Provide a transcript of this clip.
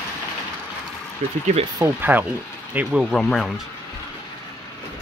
But if you give it full pelt, it will run round.